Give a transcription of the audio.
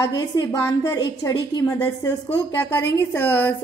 धागे से बांधकर एक छड़ी की मदद से उसको क्या करेंगे?